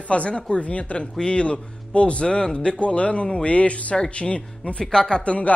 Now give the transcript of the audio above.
Fazendo a curvinha tranquilo, pousando, decolando no eixo certinho, não ficar catando